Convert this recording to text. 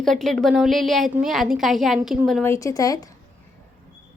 Cutlet बनवलेली आहेत मी आणि काही आणखीन बनवायचेच आहेत.